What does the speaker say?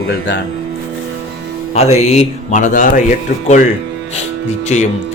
தான். அதை மனதார ஏற்றுக்கொள். நிச்சயம்.